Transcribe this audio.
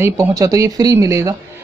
नहीं पहुंचा तो ये फ्री मिलेगा।